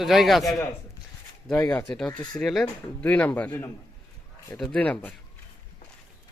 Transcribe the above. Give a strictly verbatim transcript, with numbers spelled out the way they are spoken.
জায়গা আছে। জায়গা আছে। জায়গা আছে। এটা হচ্ছে সিরিয়ালের দুই নাম্বার। দুই নম্বর। এটা দুই নাম্বার।